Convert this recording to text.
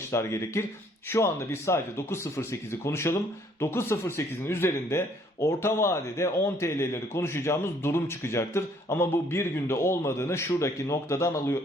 Gerekir. Şu anda biz sadece 9.08'i konuşalım. 9.08'in üzerinde orta vadede 10 TL'leri konuşacağımız durum çıkacaktır. Ama bu bir günde olmadığını şuradaki noktadan alıyor.